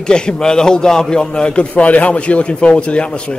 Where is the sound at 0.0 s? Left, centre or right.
Centre.